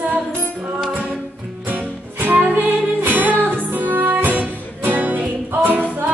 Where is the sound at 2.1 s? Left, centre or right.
Right.